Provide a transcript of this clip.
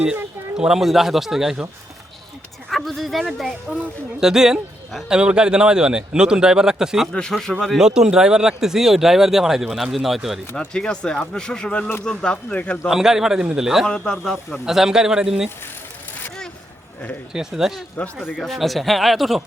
তোমার আম্মু যদি আসে 10 থেকে আইসো। আচ্ছা, আব্বু যদি যাইবার দেয় অনুমতি নেন। তা দিন, আমি আবার গাড়িতে নামাই দেবানে। নতুন ড্রাইভার রাখতেছি। আপনার শ্বশুর বাড়ি? নতুন ড্রাইভার রাখতেছি, ওই ড্রাইভার দিয়ে পাঠাই দেবেন আমি যদি নামাইতে পারি। না ঠিক আছে, আপনার শ্বশুর বাড়ির লোকজন তো আপনার খালি আমি গাড়ি পাঠাই দিমনি তাহলে, হ্যাঁ? আমার তো আর দাঁত করেন। আচ্ছা, আমি গাড়ি পাঠাই দিমনি। ঠিক আছে, যাই। 10 তারিখ আসবে। আচ্ছা হ্যাঁ, আয় তো।